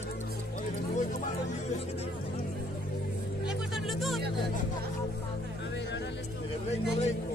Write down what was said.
Le he puesto el Bluetooth. A ver, ahora le estoy.